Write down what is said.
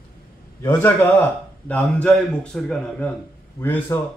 여자가 남자의 목소리가 나면 위에서.